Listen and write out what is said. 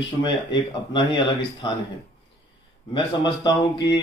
विश्व में एक अपना ही अलग स्थान है। मैं समझता हूं कि।